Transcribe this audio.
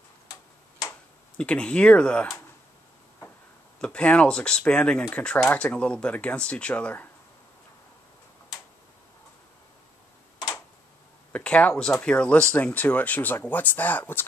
You can hear the panels expanding and contracting a little bit against each other. The cat was up here listening to it. She was like, what's that? What's